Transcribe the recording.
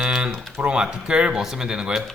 From article 뭐 쓰면 되는 거예요?